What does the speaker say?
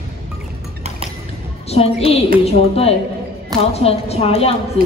诚毅羽球队，桃城茶样子。